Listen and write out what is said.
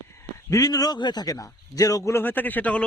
বিভিন্ন রোগ হয়ে থাকে না। যে রোগগুলো হয়ে থাকে সেটা হলো।